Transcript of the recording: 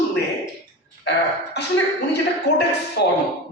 আসলে উনি যেটা কোডেক্স ফর্ম।